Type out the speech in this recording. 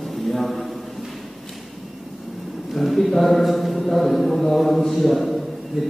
Ti a. Kan pitar putar leh unau lungchhiat ni.